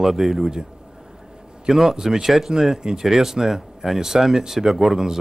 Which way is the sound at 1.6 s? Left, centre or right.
Centre.